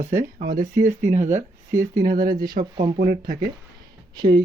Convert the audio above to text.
আছে আমাদের CS 3000, CS 3000-এর যেসব কম্পোনেন্ট থাকে সেই।